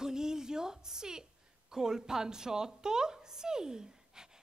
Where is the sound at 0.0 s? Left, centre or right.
Right.